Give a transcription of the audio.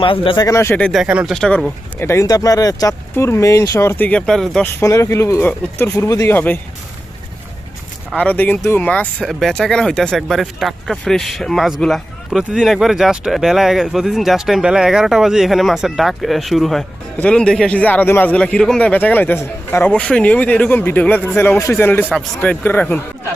মাছ বেচা কেনা সেটাই দেখানোর চেষ্টা করব। এটা কিন্তু আপনার চাঁদপুর মেইন শহর থেকে আপনার 10-15 কিলো উত্তর পূর্ব দিকে হবে। আরও কিন্তু মাছ বেচা কেনা হইতেছে একবারে টাটকা ফ্রেশ মাছগুলা। প্রতিদিন একবারে জাস্ট বেলা, প্রতিদিন জাস্ট টাইম বেলা 11টা বাজে এখানে মাছের ডাক শুরু হয়। তো চলুন দেখে আসি যে আরও মাছগুলা কীরকম দামে বেচা কেনা হইতেছে। আর অবশ্যই নিয়মিত এরকম ভিডিওগুলো দেখতে চাইলে অবশ্যই চ্যানেলটি সাবস্ক্রাইব করে রাখুন।